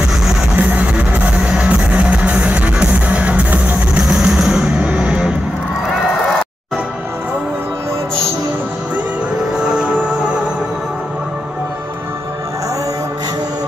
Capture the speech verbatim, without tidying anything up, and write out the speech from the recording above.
(no speech)